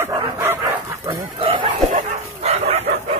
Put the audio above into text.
(no speech)